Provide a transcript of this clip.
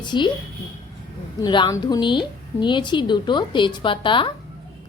রাঁধুনি, নিয়েছি দুটো তেজপাতা।